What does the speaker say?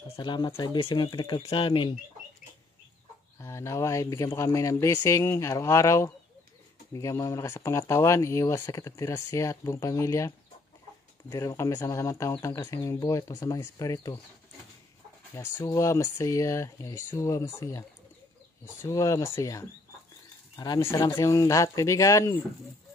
Salamat sa blessing na pinagkaloob sa amin. Nawa ay bigyan mo kami ng blessing araw-araw. Bigyan mo naman sa pangatawan, iwas sakit at tirasya at buong pamilya. Pagdira mo kami sa masamang taong tangkas ng aming buhay at masamang espiritu. Yeshua Masaya, Yeshua Masaya, Yeshua Masaya. Maraming salamat sa inyong lahat, kaibigan.